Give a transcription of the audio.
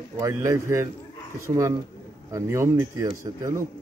Wild লাইফের কিছুমান নিয়ম নীতি আছে, তেওঁলোক।